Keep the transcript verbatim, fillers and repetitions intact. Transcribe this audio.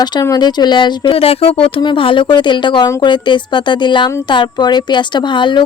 দশটার মধ্যে চলে আসবে। তো দেখো, প্রথমে ভালো করে তেলটা গরম করে তেজপাতা দিলাম, তারপরে পেঁয়াজটা ভালো।